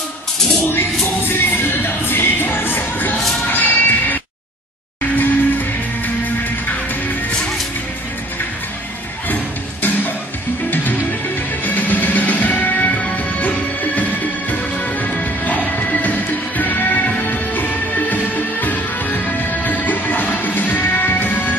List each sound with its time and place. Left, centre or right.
1.2 s music: left
9.3 s music: left